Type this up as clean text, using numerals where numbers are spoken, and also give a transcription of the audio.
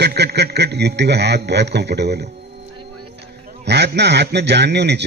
Cut cut cut cut. युक्ति का हाथ बहुत कंफर्टेबल है। हाथ ना, हाथ में जान नहीं होनी चाहिए।